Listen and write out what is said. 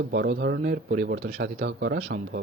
বড় ধরনের পরিবর্তন সাধিত করা সম্ভব।